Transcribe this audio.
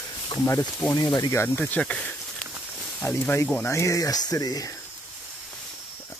Come by this pond here by the garden to check. I leave a iguana here yesterday.